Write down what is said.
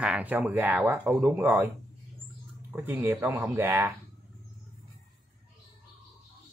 Hàng sao mà gà quá. Ô đúng rồi, có chuyên nghiệp đâu mà không gà.